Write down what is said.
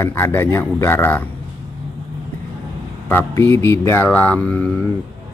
Adanya udara. Tapi di dalam